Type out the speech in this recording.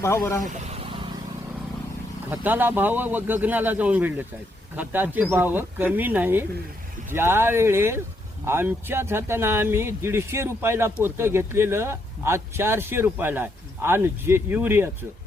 भाव बरा आहे का? खताला भाव व गगनाला जाऊन भेटले साहेब. खताचे भाव कमी नाही. ज्या वेळेस आमच्याच हातानं आम्ही 150 रुपयाला पोतं घेतलेलं आज 400 रुपयाला आहे आणि जे युरियाचं.